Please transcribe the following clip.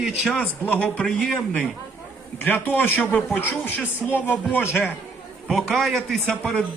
Час благоприємний для того, щоб, почувши Слово Боже, покаятися перед.